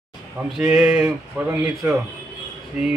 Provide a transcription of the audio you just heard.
आमचे परममित्र श्री.